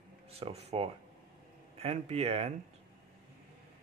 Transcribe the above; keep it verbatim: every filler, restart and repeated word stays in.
So for N P N.